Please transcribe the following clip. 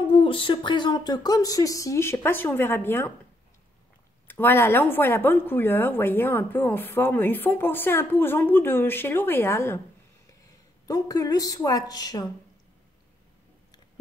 Embouts se présente comme ceci, je ne sais pas si on verra bien. Voilà, là on voit la bonne couleur, vous voyez, un peu en forme. Ils font penser un peu aux embouts de chez L'Oréal. Donc le swatch.